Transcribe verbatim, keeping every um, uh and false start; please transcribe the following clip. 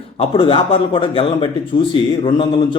అప్పుడు వ్యాపారులు కూడా గెలను బట్టి చూసి రెండు వందల నుంచి.